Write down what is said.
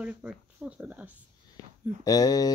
For both of those.